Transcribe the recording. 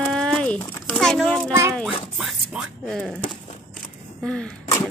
ยของเล่นเพียบเลย เออ เดี๋ยว